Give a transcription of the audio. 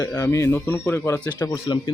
আমি নতুন করে করার চেষ্টা করছিলাম।